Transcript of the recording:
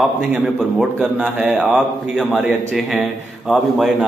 आपने ही हमें प्रमोट करना है, आप ही हमारे अच्छे हैं, आप ही हमारे।